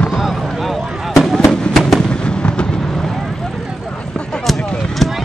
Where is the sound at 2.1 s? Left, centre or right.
Left.